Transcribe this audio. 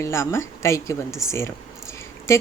இல்லாமல் கைக்கு வந்து சேரும்.